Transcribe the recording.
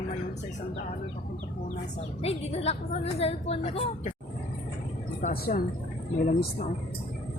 Ngayon sa isang daanan papunta po ng Saudi. Ay, dinala ko sa cellphone ko. Ang taas yan. May langis na oh.